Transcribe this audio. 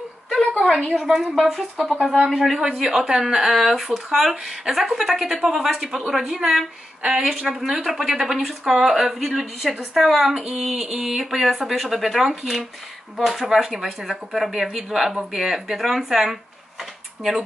Tyle, kochani, już wam chyba wszystko pokazałam, jeżeli chodzi o ten food haul. Zakupy takie typowo właśnie pod urodziny. Jeszcze na pewno jutro podjadę, bo nie wszystko w Lidlu dzisiaj dostałam i pojadę sobie jeszcze do Biedronki, bo przeważnie właśnie zakupy robię w Lidlu albo w Biedronce. Nie lubię.